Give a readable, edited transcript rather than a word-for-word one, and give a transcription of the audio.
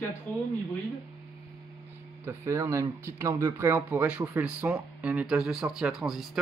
4 ohms hybride. Tout à fait, on a une petite lampe de préamp pour réchauffer le son et un étage de sortie à transistor.